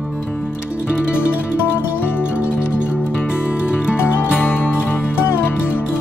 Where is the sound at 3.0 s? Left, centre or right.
Left.